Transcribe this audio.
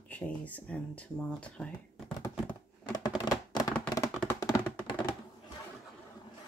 Cheese and tomato.